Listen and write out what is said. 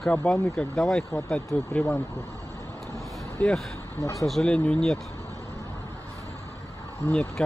Кабаны, как давай хватать твою приманку. Эх, но, к сожалению, нет. Нет.